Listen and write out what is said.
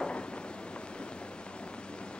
(no speech)